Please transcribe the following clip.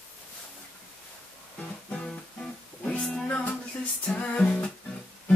Wasting all of this time.